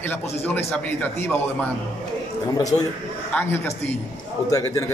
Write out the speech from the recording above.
En las posiciones administrativas o de mando. ¿El nombre suyo? Ángel Castillo. ¿Usted qué tiene que